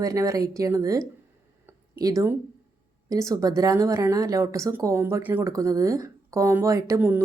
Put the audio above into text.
വരുന്ന വെറൈറ്റിയാണിത്. ഇതും പിന്നെ സുഭദ്ര എന്ന് പറയുന്ന ലോട്ടസും കോംബോ ആയിട്ടാണ് കൊടുക്കുന്നത്. കോംബോ ആയിട്ട്.